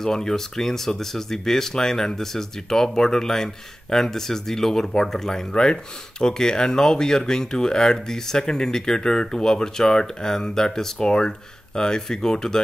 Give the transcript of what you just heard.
On your screen. So this is the baseline and this is the top borderline and this is the lower borderline, right? Okay, and now we are going to add the second indicator to our chart, and that is called, if we go to the